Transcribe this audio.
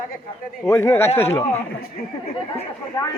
ওইখানে গাছটা ছিল।